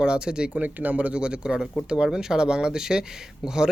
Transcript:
করা আছে, যে কোনো একটি নাম্বারে যোগাযোগ করে অর্ডার করতে পারবেন। সারা বাংলাদেশে ঘরে।